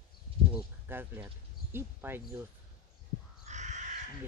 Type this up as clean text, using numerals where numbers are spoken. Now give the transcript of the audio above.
Волк козлят и понес.